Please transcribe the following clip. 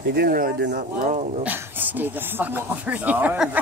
He didn't really do nothing wrong, though. Stay the fuck over here.